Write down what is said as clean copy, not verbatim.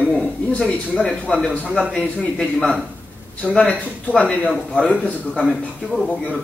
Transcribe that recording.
경우 인성이 천간에 투간되면 상관편이 성립되지만 천간에 투간되지 않고 바로 옆에서 극하면 파격으로 보기 어렵다.